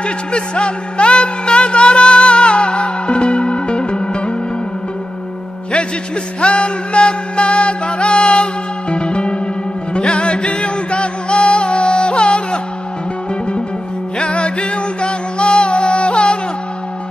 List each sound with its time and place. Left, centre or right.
0.0 s music: left
6.4 s music: left
14.1 s music: left